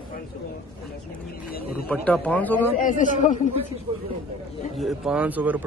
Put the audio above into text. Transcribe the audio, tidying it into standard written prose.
दुपट्टा 500 का, ऐसे ये 500 का।